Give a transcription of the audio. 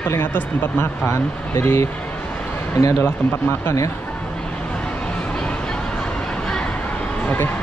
Paling atas tempat makan. Jadi ini adalah tempat makan ya. Oke.